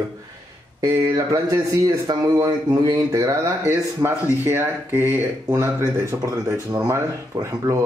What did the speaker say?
La plancha en sí está muy bien integrada, es más ligera que una 38x38 normal. Por ejemplo,